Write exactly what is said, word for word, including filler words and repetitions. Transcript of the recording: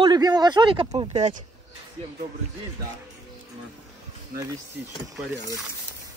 Любимого Жорика опять. Всем добрый день, да. Навести чуть порядок.